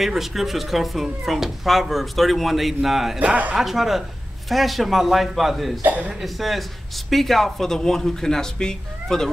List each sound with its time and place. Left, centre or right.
0.0 s speech: centre
3.2 s speech: right
3.5 s speech: centre
5.9 s speech: right
6.2 s speech: centre